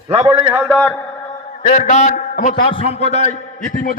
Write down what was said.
লাবণী হালদার এর গান এবং তার সম্প্রদায় ইতিমধ্যে।